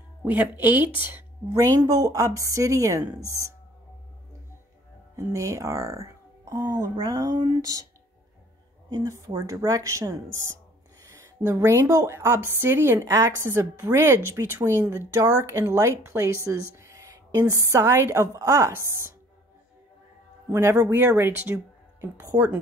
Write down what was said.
We have 8 rainbow obsidians, and they are all around in the 4 directions. And the rainbow obsidian acts as a bridge between the dark and light places inside of us whenever we are ready to do important